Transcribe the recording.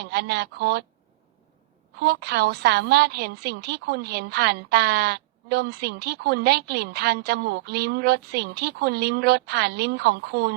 งอนาคต พวกเขาสามารถเห็นสิ่งที่คุณเห็นผ่านตา ดมสิ่งที่คุณได้กลิ่นทางจมูกลิ้มรสสิ่งที่คุณลิ้มรสผ่านลิ้นของคุณ